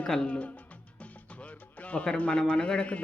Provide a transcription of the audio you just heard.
కళ్ళు. ఒకరు మన మనుగడకు.